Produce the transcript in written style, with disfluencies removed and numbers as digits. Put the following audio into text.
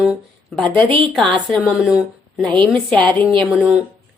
బదరీకాశ్రమమును, నైమిశారణ్యమును.